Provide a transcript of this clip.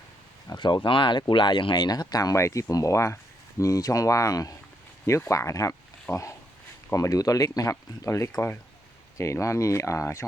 อักษรข้างล่างและกุลายังไงนะครับ ทางใบที่ผมบอกว่ามีช่องว่าง เยอะกว่านะครับ ก็มาดูต้นเล็กนะครับต้นเล็กก็ จะเห็นว่ามีช่อง